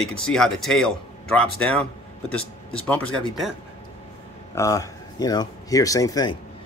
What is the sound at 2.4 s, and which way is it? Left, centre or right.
Speech, left.